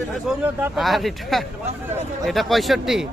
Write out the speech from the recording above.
আর এটা 65।